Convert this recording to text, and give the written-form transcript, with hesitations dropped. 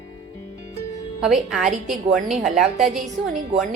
હવે આ રીતે ગોળને હલાવતા જઈશું અને ગોળને